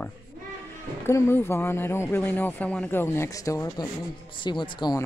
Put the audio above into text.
I'm going to move on. I don't really know if I want to go next door, but we'll see what's going on.